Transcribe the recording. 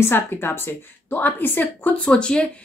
हिसाब किताब से। तो आप इसे खुद सोचिए।